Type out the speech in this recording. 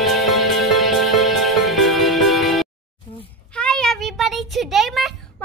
Hi everybody, today my